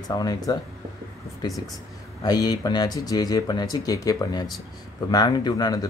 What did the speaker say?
7 8 56. II பண்ணியாச்சு, JJ பண்ணியாச்சு, KK பண்ணியாச்சு. இப்போ மேக்னிடியூட்னா என்னது?